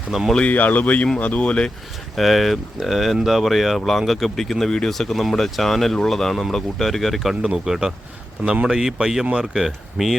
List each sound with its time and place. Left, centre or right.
0.3 s speech: left
2.1 s speech: centre